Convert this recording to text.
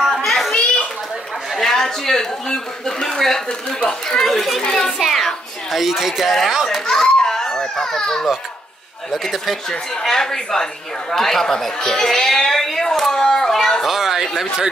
That's me. That's you. The blue balloons. Take this out. How do you take that out? All right, Papa will look. Look at the picture. See everybody here, right? Give Papa that kiss. There you are. All right, let me turn.